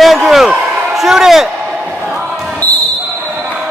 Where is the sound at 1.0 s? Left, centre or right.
Centre.